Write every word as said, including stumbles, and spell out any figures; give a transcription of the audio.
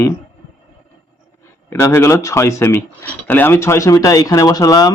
এটা হয়ে গেল ছয় সেমি। তাহলে আমি ছয় সেমিটা এখানে বসালাম।